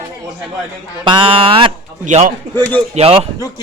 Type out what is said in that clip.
โอนให้100 ปาดเดี๋ยว คืออยู่ เดี๋ยว ยุ